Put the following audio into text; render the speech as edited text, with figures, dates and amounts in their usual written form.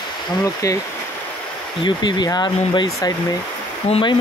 हम लोग के यूपी, बिहार, मुंबई साइड में, मुंबई में।